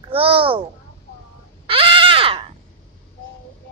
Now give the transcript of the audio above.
Go. Ah!